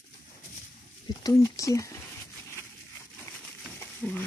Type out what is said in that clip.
Петуньки.